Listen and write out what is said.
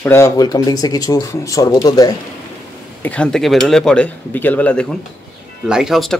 ওরা welcome ড্রিঙ্কসে কিছু শরবতও দেয়। এখান থেকে বেরোলে পরে বিকেলবেলা দেখুন লাইট হাউসটা।